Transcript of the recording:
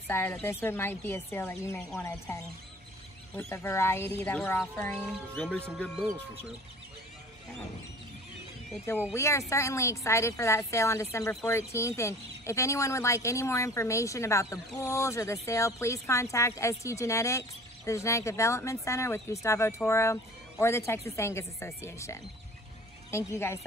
Sire, that this one might be a sale that you might want to attend with the variety that we're offering. There's going to be some good bulls for sale. Yeah. Good deal. Well, we are certainly excited for that sale on December 14th. And if anyone would like any more information about the bulls or the sale, please contact STGenetics, the Genetic Development Center with Gustavo Toro, or the Texas Angus Association. Thank you guys.